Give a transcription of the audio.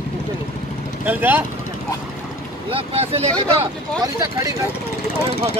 चल जा, ले पैसे लेके जा, गाड़ी से खड़ी कर।